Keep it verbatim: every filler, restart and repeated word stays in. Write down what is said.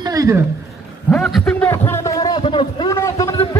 Vaqting bor qo'lida o'n olti minut, o'n olti minut.